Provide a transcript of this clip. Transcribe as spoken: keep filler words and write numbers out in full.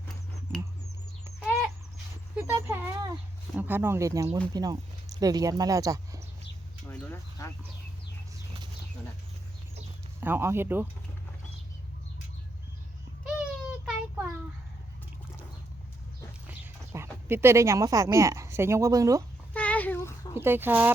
เอ๊ะพี่เต้ยแพ้ เอาพาน้องเรียนอย่างมุ่นพี่น้องเลิกเรียนมาแล้วจ้ะ หน่อยดูนะฮะดูนะ เอาเอาเฮ็ดดู ไกลกว่า ไปพี่เต้ยได้หยังมาฝากแม่ใส่ยกมาเบิ่งดู แม่หิวข้าว พี่เต้ยครับ